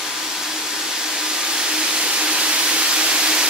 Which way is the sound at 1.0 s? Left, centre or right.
Centre.